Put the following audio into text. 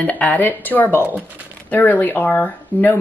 And add it to our bowl. There really are no